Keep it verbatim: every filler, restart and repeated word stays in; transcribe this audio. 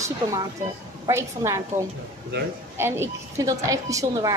Supermarkten, waar ik vandaan kom. Bedankt. En ik vind dat echt bijzonder waar.